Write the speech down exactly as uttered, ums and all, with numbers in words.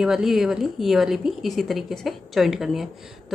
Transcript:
ये वाली ये वाली ये वाली भी इसी तरीके से जॉइंट करनी है। तो।